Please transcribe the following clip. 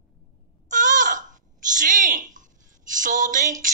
Ah, sim, sou dentista.